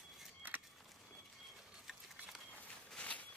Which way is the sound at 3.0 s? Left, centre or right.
Centre.